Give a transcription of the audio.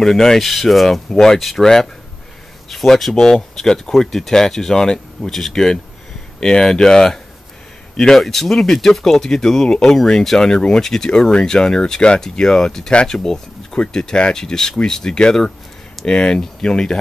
With a nice wide strap. It's flexible. It's got the quick detaches on it, which is good. And you know, it's a little bit difficult to get the little O-rings on there, but once you get the O-rings on there, it's got the detachable quick detach. You just squeeze it together, and you don't need to